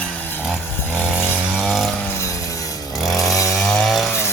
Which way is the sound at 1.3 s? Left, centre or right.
Right.